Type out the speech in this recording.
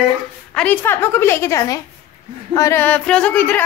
अरीज फातिमा को भी लेके जाना है और फिरोजा को इधर।